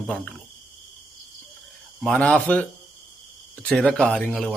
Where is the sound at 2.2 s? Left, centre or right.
Centre.